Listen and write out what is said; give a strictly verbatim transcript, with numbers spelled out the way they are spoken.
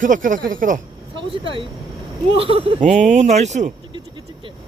크다, 크다, 크다, 크다. 사고시다. 우와. 오, 나이스. 집게, 집게, 집게.